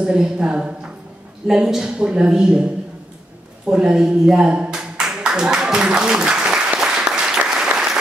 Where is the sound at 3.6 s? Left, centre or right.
Centre.